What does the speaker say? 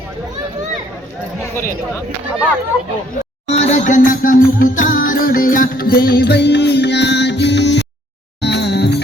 Janaka ಮುಕುತಾರೊಡೆಯ Devaiah.